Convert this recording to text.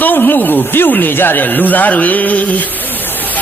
သုံးမှုကို ပြုနေကြတဲ့ လူသားတွေ။